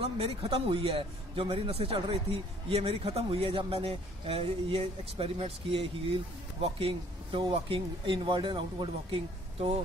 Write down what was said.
मेरी ख़त्म हुई है, जो मेरी नसें चल रही थी ये मेरी ख़त्म हुई है जब मैंने ये एक्सपेरिमेंट्स किए, heel walking, toe walking, inward and outward walking। तो।